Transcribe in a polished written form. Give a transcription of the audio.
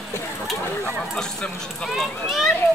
A wam coś chce, muszę zachować.